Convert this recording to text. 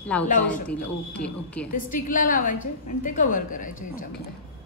लावता येतील. Okay okay. ते स्टिकला लावायचे आणि ते कव्हर करायचे ह्याच्यामध्ये.